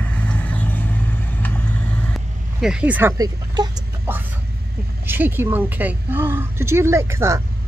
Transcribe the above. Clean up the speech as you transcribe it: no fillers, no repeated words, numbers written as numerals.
Yeah, he's happy. Get off, you cheeky monkey. Did you lick that?